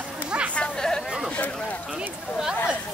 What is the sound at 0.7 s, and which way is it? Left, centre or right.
Chatter, centre.